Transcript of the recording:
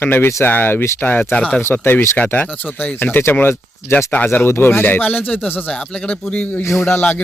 वीस वीस चारताना स्वतः विष खाता स्वतः आणि त्याच्यामुळे जास्त आजार उद्भवलेले आहेत. भाजीपाल्यांचंही तसंच आहे. आपल्याकडे पूर्वी घेवडा.